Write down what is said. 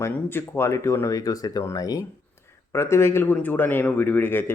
మంచి క్వాలిటీ ఉన్న వెహికల్స్ అయితే ఉన్నాయి. ప్రతి వెహికల్ గురించి కూడా నేను విడివిడిగా అయితే.